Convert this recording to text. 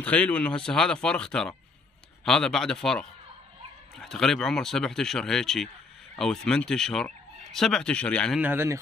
تخيلوا انه هسه هذا فرخ، ترى هذا بعده فرخ تقريبا عمره 7 أشهر هيجي أو 8 أشهر، 7 أشهر يعني. هن هذني.